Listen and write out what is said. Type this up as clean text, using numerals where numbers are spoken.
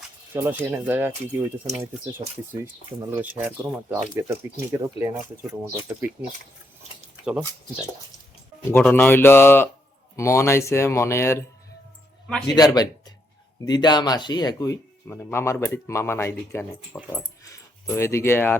চলো সেখানে যায় কি কি হইতেছে না হইতেছে সব কিছুই তোমার লগে শেয়ার করুম। আর তো আজকে একটা পিকনিকেরও প্ল্যান আছে, ছোটো মোটো একটা পিকনিক। চলো যাই। ঘটনা হইল মন আইছে মনের দিদার বাড়িতে, দিদা মাসি একই, মানে মামার বাড়িতে, মামা নাই দিকানে কথা। তো এদিকে আর।